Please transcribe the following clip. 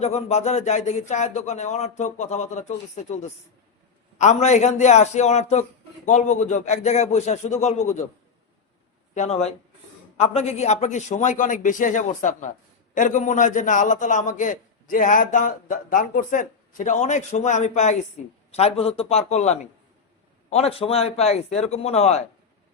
যখন বাজারে যাই দেখি চায়ের দোকানে অনর্থক কথাবার্তা চলতেছে চলতেছে। আমরা এখান দিয়ে আসি অনর্থক গল্প গুজব, এক জায়গায় বসে শুধু গল্প গুজব। কেন ভাই? আপনার কি সময় কি অনেক বেশি এসে পড়ছে আপনার? এরকম মনে হয় যে না, আল্লাহ তাআলা আমাকে যে হায়াত দান করছেন সেটা অনেক সময় আমি পাইয়া গেছি, 60 বছর তো পার করলামই, অনেক সময় আমি পাইয়া গেছি, এরকম মনে হয়।